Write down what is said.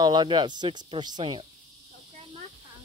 I got 6%.